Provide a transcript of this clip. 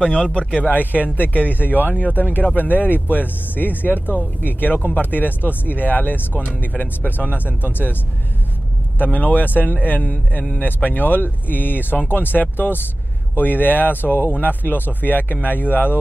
Español porque hay gente que dice: "Joan, yo también quiero aprender", y pues sí, cierto, y quiero compartir estos ideales con diferentes personas, entonces también lo voy a hacer en español y son conceptos o ideas o una filosofía que me ha ayudado.